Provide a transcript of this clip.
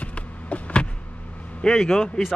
Here you go. It's